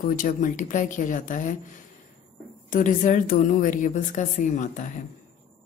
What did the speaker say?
को जब मल्टीप्लाई किया जाता है तो रिजल्ट दोनों वेरिएबल्स का सेम आता है।